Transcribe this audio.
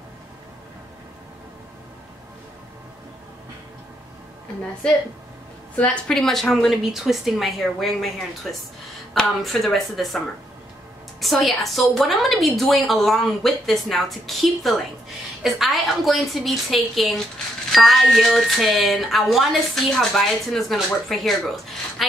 And that's it. So that's pretty much how I'm going to be twisting my hair, wearing my hair in twists for the rest of the summer. So yeah, so what I'm going to be doing along with this now to keep the length is I am going to be taking biotin. I want to see how biotin is going to work for hair growth. I